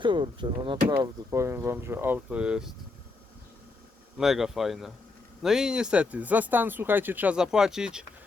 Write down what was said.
Kurczę, no naprawdę, powiem wam, że auto jest mega fajne. No i niestety, za stan, słuchajcie, trzeba zapłacić.